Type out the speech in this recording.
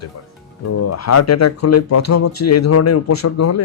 পারে। তো heart attack হলে প্রথম হচ্ছে এই ধরনের উপসর্গ হলে।